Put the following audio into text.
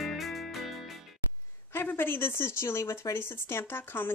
Hi everybody, this is Julie with ReadySetStamp.com, and